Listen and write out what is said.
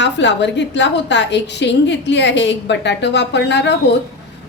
हा फ्लावर घेतला होता, एक शेंग घेतली आहे, एक बटाटं वापरणार आहोत.